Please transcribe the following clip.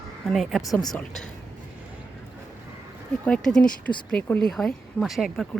মানে Epsom salt. এই কয়েকটা জিনিস একটু স্প্রে করলেই হয়, মাসে একবার করলে।